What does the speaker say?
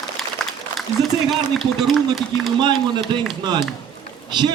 І за цей гарний подарунок, який ми маємо на День знань. Ще